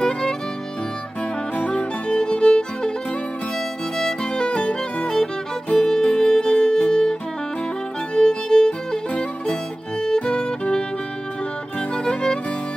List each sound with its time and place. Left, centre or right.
0.0 s music: centre
1.6 s music: left
4.0 s music: centre
5.9 s music: centre
11.9 s music: centre